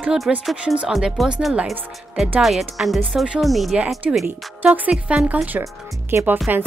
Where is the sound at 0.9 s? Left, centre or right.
Centre.